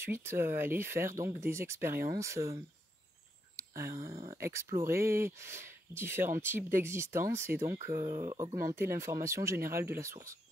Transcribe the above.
Ensuite, aller faire donc des expériences, explorer différents types d'existence et donc augmenter l'information générale de la source.